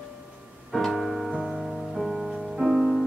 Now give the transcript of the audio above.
(no speech)